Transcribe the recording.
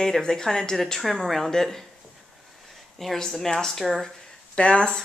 They kind of did a trim around it. And here's the master bath.